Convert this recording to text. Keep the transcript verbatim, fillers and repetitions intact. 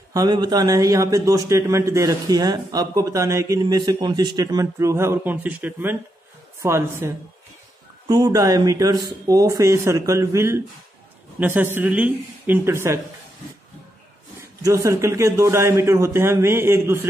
हमें बताना है, यहाँ पे दो स्टेटमेंट दे रखी है, आपको बताना है कि इनमें से कौन सी स्टेटमेंट ट्रू है और कौन सी स्टेटमेंट फॉल्स है। Two diameters of a circle will necessarily intersect. जो सर्कल के दो डायमीटर होते हैं वे एक दूसरे।